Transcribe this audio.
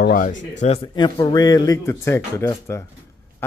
All right, so that's the infrared leak detector. That's the